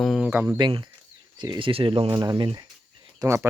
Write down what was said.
Kambing. Isisilong na namin. Ito nga pala.